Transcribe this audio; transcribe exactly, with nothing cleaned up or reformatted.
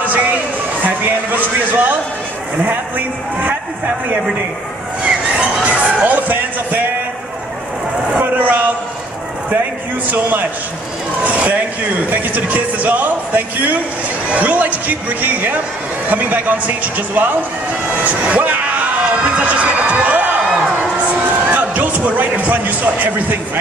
Happy anniversary as well, and happily, happy family every day. All the fans up there, further out, thank you so much. Thank you. Thank you to the kids as well. Thank you. We'll like to keep Ricky, yeah, coming back on stage just well. Wow, Princess just made a twirl. Now, those who were right in front, you saw everything, right?